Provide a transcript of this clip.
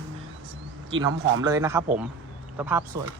กลิ่นหอมๆเลยนะครับผม สภาพสวย